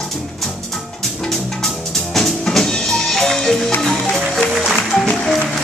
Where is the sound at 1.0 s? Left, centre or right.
Centre.